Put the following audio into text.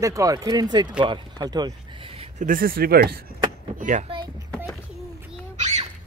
The car, get inside the car. I'll tell you. So this is reverse. Yeah. But can you?